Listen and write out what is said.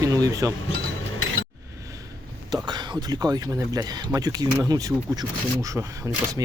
Кинули, і все. Так, відвлікають мене, блядь. Матюків нагнуть цілу кучу, тому що вони посміялися.